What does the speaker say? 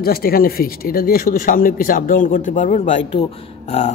Just এখানে fixed. এটা দিয়ে শুধু সামনে পিছে আপ ডাউন করতে পারবেন বা একটু।